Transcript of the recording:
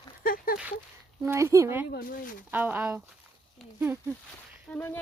หน่วยนี่ไหม เอาอยู่บ่หน่วยนี่ เอาเอา เอาหน่วยใหญ่